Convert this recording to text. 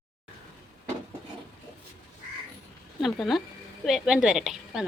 നമുക്കൊന്ന് വെന്ത് വരട്ടെ.